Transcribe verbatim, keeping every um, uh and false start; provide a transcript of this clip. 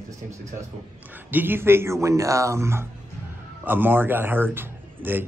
This team successful. Did you figure when um, Amar got hurt that